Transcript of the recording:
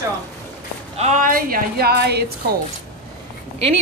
Ay, ay, ay, it's cold.